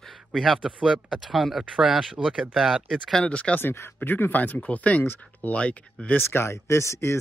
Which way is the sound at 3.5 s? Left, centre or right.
Left.